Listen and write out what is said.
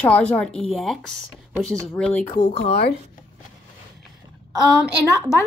Charizard EX, which is a really cool card. And by